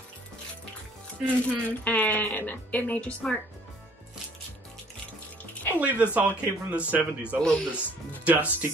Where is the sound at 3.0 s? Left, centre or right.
Left.